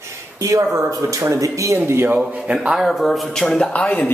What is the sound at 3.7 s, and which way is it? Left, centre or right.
Speech, left.